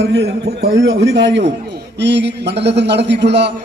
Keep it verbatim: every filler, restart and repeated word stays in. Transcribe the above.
ഒരു കാര്യവും ഈ മണ്ഡലത്തിൽ നടത്തിയിട്ടുള്ള.